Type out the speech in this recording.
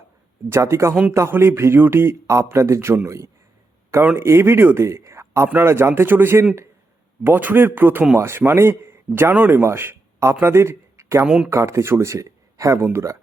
জাতিকা হন, তাহলে ভিডিওটি আপনাদের জন্যই। কারণ এই ভিডিওতে আপনারা জানতে চলেছেন বছরের প্রথম মাস মানে জানুয়ারি মাস আপনাদের কেমন কাটতে চলেছে। হ্যাঁ বন্ধুরা।